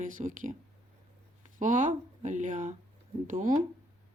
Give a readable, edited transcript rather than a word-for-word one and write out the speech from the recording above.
Призвуки. Фа, ля, до.